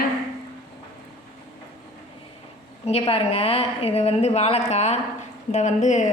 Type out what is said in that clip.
இங்கே பாருங்கள், இது வந்து வாழைக்காய். இதை வந்து.